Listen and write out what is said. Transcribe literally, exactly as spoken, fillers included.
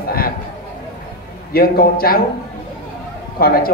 ស្អាតយើងកូនចៅគ្រាន់តែ។